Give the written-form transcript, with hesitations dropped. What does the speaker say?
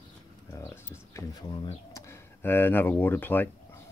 It's just a pin fall on that. Another water plate.